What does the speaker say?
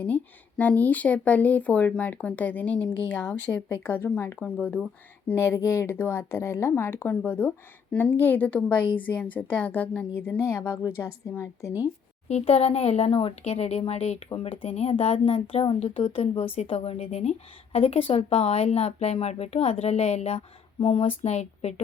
ನಾನು ಈ ಶೇಪಲ್ಲಿ ಫೋಲ್ಡ್ ಮಾಡ್ಕೊತಾ ಇದ್ದೀನಿ. ನಿಮಗೆ ಯಾವ ಶೇಪ್ ಬೇಕಾದರೂ ಮಾಡ್ಕೊಳ್ಬೋದು, ನೆರಿಗೆ ಹಿಡಿದು ಆ ಥರ ಎಲ್ಲ ಮಾಡ್ಕೊಳ್ಬೋದು. ನನಗೆ ಇದು ತುಂಬ ಈಸಿ ಅನಿಸುತ್ತೆ, ಹಾಗಾಗಿ ನಾನು ಇದನ್ನೇ ಯಾವಾಗಲೂ ಜಾಸ್ತಿ ಮಾಡ್ತೀನಿ. ಈ ಥರನೇ ಎಲ್ಲನೂ ಒಟ್ಟಿಗೆ ರೆಡಿ ಮಾಡಿ ಇಟ್ಕೊಂಡ್ಬಿಡ್ತೀನಿ. ಅದಾದ ನಂತರ ಒಂದು ತೂತಿನ ಬೋಸಿ ತೊಗೊಂಡಿದ್ದೀನಿ. ಅದಕ್ಕೆ ಸ್ವಲ್ಪ ಆಯಿಲ್ನ ಅಪ್ಲೈ ಮಾಡಿಬಿಟ್ಟು ಅದರಲ್ಲೇ ಎಲ್ಲ ಮೋಮೋಸ್ನ ಇಟ್ಬಿಟ್ಟು.